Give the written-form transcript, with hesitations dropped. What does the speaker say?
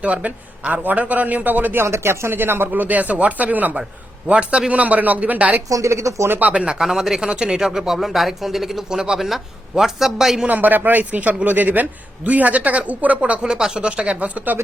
পারবেন। আর অর্ডার করার নিয়মটা বলে দিই, আমাদের ক্যাপশনে যে নাম্বারগুলো দেওয়া আছে, WhatsApp imo number, WhatsApp imo নাম্বারে নক দিবেন। ডাইরেক্ট ফোন দিলে কিন্তু ফোনে পাবেন না, কারণ আমাদের এখানে হচ্ছে নেটওয়ার্কের problem. Direct phone দিলে কিন্তু ফোনে পাবেন না। হোয়াটসঅ্যাপ বা ইমো নাম্বারে আপনারা স্ক্রিনশটগুলো দিয়ে দিবেন। 2000 টাকার উপরে প্রোডাক্ট হলে 510 টাকা অ্যাডভান্স করতে হবে।